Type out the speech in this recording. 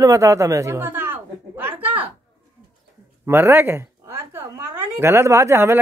बताओ तुम्हें ऐसी बात। बताओ और का मर रहा है क्या? और का मर रहा नहीं। गलत बात है हमें।